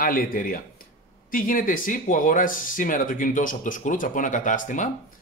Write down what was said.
Άλλη εταιρεία. Τι γίνεται εσύ που αγοράζεις σήμερα το κινητό σου από το Skroutz, από ένα κατάστημα;